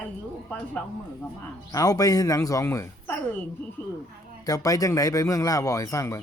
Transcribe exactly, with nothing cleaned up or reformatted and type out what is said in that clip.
อยู่ไปสองมือก็มา เอาไปเฮ็ดหยังสองมื้อ ไปเองซื่อ เจ้าไปจังไดไปเมืองลาวเว้าให้ฟังเบิ่ง。